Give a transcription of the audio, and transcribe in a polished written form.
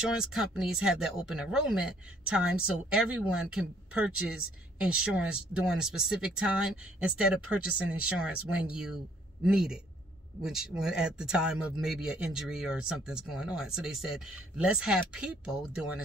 Insurance companies have their open enrollment time so everyone can purchase insurance during a specific time instead of purchasing insurance when you need it, which when at the time of maybe an injury or something's going on. So they said, let's have people during a